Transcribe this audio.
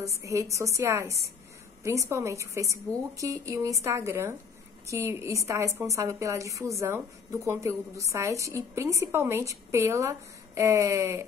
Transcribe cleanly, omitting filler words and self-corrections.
Redes sociais, principalmente o Facebook e o Instagram, que está responsável pela difusão do conteúdo do site e principalmente pela